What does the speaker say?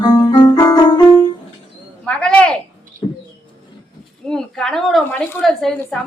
மகளே, உன் கணவனோட மணிக்கூடம் செய்து.